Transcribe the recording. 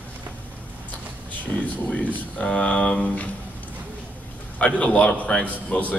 Jeez Louise. I did a lot of pranks mostly.